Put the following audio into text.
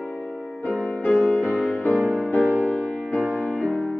(no speech)